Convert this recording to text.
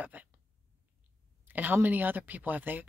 Of it. And how many other people have they